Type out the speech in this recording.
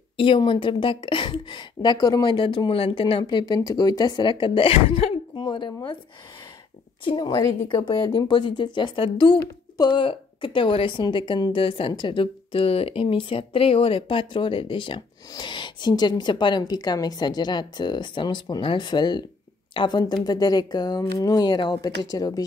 Eu mă întreb dacă ori mai da drumul la Antena Play, pentru că uita săraca Diana cum a rămas. Cine mai ridică pe ea din poziția aceasta după câte ore sunt de când s-a întrerupt emisia? 3 ore, 4 ore deja. Sincer, mi se pare un pic cam exagerat, să nu spun altfel, având în vedere că nu era o petrecere obișnuită.